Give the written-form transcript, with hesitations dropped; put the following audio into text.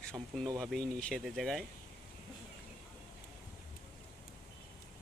সম্পূর্ণভাবেই নিষেধ এ জায়গায়।